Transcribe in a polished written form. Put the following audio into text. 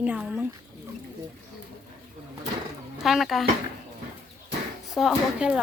เหนามึง ทางนะกะ ซอหัวแค่